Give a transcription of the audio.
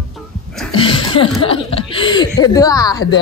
Eduarda.